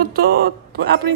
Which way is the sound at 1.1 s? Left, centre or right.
Right.